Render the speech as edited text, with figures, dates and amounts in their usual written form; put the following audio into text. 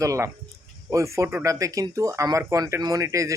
ধরলাম, ওই ফটোটাতে কিন্তু আমার কন্টেন্ট মনিটাইজেশন।